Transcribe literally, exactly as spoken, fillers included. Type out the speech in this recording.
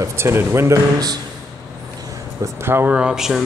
Have tinted windows with power options.